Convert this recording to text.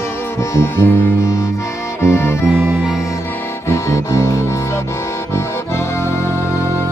E demonstra amor por nós.